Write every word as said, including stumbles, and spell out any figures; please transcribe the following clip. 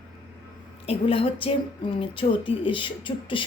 এগুলা হচ্ছে চৌতি ছোট্ট।